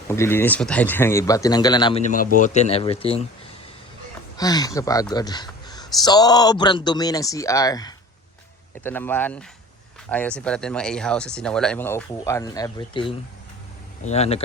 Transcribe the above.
Maglilinis pa tayo ng iba. Tinanggalan namin yung mga bote and everything. Ay, kapagod. Sobrang dumi ng CR. Ito naman, ayusin pa natin mga A-house kasi nawala yung mga upuan and everything. Ayan,